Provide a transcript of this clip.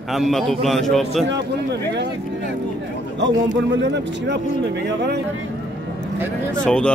Hamma to'planishyapti. 11 million ham kichkina pulmi? Menga qarang. Savdo.